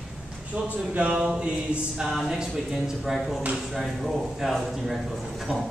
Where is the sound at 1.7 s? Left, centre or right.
Right.